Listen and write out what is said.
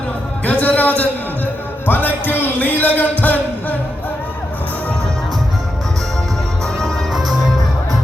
ഗജരാജൻ പനക്കിൽ Neelakantan.